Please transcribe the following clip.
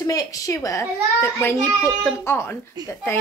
To make sure that when you put them on that they